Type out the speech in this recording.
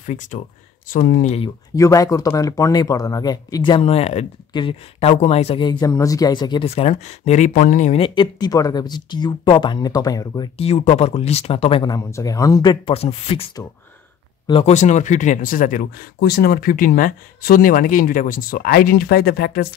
Fixed हो, सोध्ने यही हो। यो बाहेकहरू तपाईँहरूले पढ्नै पर्दैन क्या। इक्जाम नयाँ के अरे टाउकोमा आइसक्यो, इक्जाम नजिकै आइसक्यो, त्यस कारण धेरै पढ्ने नै होइन। यति पढेर गएपछि टियु टप हान्ने तपाईँहरूको, टियु टपरको लिस्टमा तपाईँको नाम हुन्छ क्या, 100% फिक्स्ड हो। ल, क्वेसन नम्बर 15 हेर्नुहोस् है साथीहरू। क्वेसन नम्बर 15मा सोध्ने भनेको यिन दुईवटा question. So identify the factors।